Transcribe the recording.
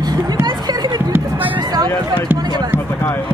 You guys can't even do this by yourself. There's like 20 of us. I was like, all right.